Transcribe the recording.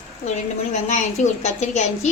ஒரு 2 மணி வெங்காயம் இருந்துச்சு, ஒரு கத்திரிக்காய் இருந்துச்சு.